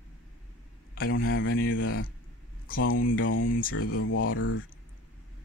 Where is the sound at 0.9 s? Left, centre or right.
Left.